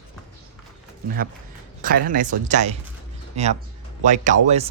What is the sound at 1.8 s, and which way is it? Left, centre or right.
Speech, right.